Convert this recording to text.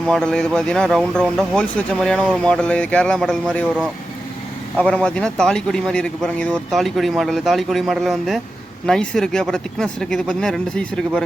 Model. இது பார்த்தீங்கன்னா round ரவுண்டாக ஹோல்ஸ் வச்ச மாதிரியான ஒரு மாடல். இது கேரளா மாடல் மாதிரி வரும். அப்புறம் பார்த்தீங்கன்னா தாலிக்கொடி மாதிரி இருக்குது பாருங்கள். இது ஒரு தாலிக்கொடி மாடல். தாலிக்கொடி மாடலில் வந்து நைஸ் இருக்குது, அப்புறம் திக்னஸ் இருக்குது. இது பார்த்தீங்கன்னா ரெண்டு சைஸ் இருக்குது பாருங்கள்.